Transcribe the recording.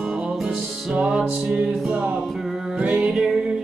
All the sawtooth operators.